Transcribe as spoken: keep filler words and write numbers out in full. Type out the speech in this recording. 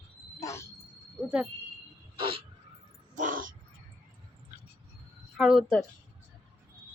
उतर, हळू उतर.